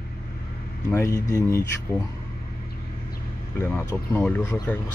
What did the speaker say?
На единичку. Блин, а тут 0 уже как бы.